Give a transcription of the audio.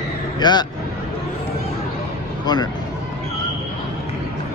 Yeah. Corner.